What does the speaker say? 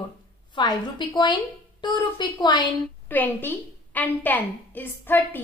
5 rupee coin, 2 rupee coin, 20 and 10 is 30.